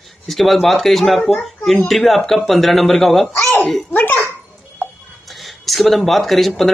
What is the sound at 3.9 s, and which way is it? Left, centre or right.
Speech, left.